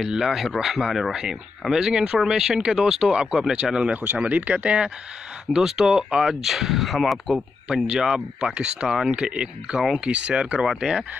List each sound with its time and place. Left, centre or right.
0.0 s speech: centre
3.9 s speech: right
5.5 s speech: centre
7.6 s speech: centre
10.0 s speech: right